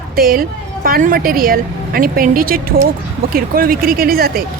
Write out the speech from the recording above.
तेल, पान मटेरियल आणि पेंडीचे ठोक व किरकोळ विक्री केली जाते.